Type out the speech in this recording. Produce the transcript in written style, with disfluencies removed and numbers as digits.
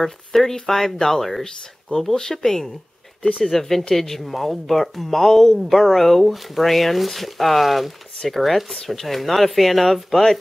$35. Global shipping. This is a vintage Marlboro brand cigarettes, which I am not a fan of, but